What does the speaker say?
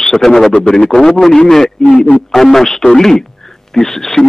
Σε θέματα των πυρηνικών όπλων είναι η αναστολή της